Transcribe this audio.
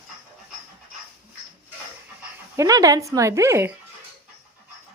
என்ன டான்ஸ்மா இது?